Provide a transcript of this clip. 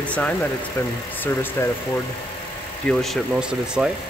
Sign that it's been serviced at a Ford dealership most of its life.